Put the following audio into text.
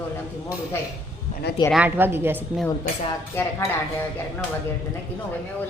મેહુલ આમથી મોડું થાય અને અત્યારે 8 વાગી ગયા છે. મેહુલ પછી આ ક્યારેક 8:30 આવે, ક્યારેક 9 વાગે, એટલે નક્કી ન હોય. મેહુલ.